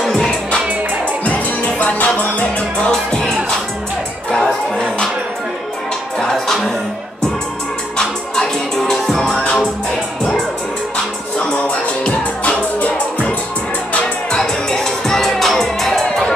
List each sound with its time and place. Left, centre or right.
1.2 s music: left
2.9 s music: centre
6.1 s music: centre
8.0 s music: centre
12.1 s music: left
14.0 s music: centre